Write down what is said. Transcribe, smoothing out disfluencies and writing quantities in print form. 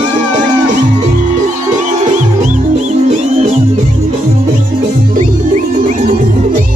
(no speech)